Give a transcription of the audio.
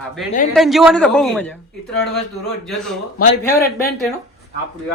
બેન 10 જોવાની તો બહુ મજા. એ ત્રણ વસ્તુ રોજ જતો. મારી ફેવરેટ બેન 10. આપણી.